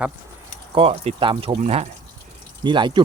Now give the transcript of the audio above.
ครับ ก็ติดตามชมนะฮะ มีหลายจุด